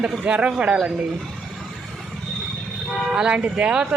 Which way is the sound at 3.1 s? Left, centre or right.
Centre.